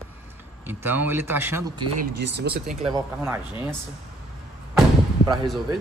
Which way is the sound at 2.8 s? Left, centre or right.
Centre.